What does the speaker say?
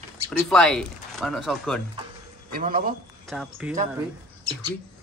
Free fly manuk sogon. Manuk apa? Cabe. Cabe. Wih.